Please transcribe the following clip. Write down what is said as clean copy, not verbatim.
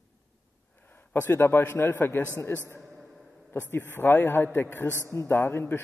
Was wir dabei schnell vergessen, ist, dass die Freiheit der Christen darin besteht,